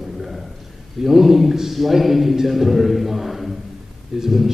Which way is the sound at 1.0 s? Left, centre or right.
Centre.